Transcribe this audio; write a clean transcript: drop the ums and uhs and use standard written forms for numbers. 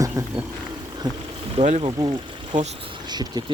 Galiba bu post şirketi.